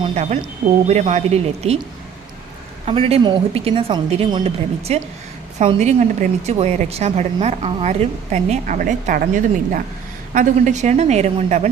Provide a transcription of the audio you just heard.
കൊണ്ട് അവൾ ഗോപുരവാതിലിലെത്തി. അവളുടെ മോഹിപ്പിക്കുന്ന സൗന്ദര്യം കണ്ട് ഭ്രമിച്ചു പോയ രക്ഷാഭടന്മാർ ആരും തന്നെ അവളെ തടഞ്ഞതുമില്ല. അതുകൊണ്ട് ക്ഷണനേരം കൊണ്ട് അവൾ